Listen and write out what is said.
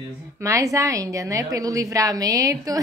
Mais ainda, né? Pelo livramento.